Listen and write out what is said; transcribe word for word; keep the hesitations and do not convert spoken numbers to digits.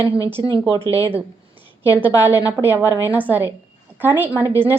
మించింది ఇంకోటి లేదు. హెల్త్ బాగాలేనప్పుడు ఎవరైనా సరే, కానీ మన బిజినెస్.